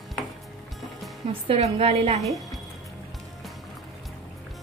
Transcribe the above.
मस्त रंग आलेला आहे.